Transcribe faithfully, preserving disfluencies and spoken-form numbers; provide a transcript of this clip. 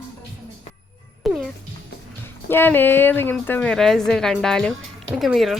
ഞാൻ ഏതിങ്ങനത്തെ മിറേഴ്സ് കണ്ടാലും എനിക്ക് മിറർ.